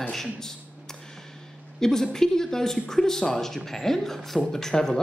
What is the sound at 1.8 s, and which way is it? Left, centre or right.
A woman's voice, centre.